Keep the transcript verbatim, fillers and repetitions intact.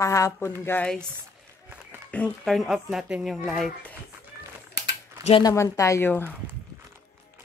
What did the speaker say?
Kahapon, guys. Turn off natin yung light. Diyan naman tayo.